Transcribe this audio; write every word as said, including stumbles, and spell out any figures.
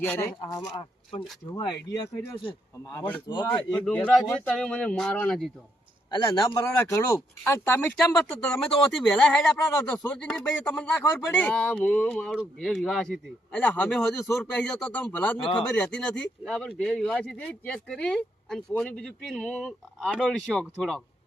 અરે આમ આ પણ એવો આઈડિયા કર્યો છે. આપણે જો કે. ડુંગરાજી, તમે મને મારવા નથી તો. અલ્યા ના મરવાના ઘણો. અને તમે કેમ બત- તમે તો ઓથી વહેલા હેડ આપણા હતા. સોરજીની ભાઈ તમને ના ખબર પડી? આ હું મારું બે વિવાહ છે તે. એટલે અમે હજુ સોર પહેરી જતો તમે ભલા આદમી ખબર રહેતી નથી. એટલે પણ બે વિવાહ છે તે ચેક કરી અને પોણી બીજું પીને હું આડો શોખ થોડોક.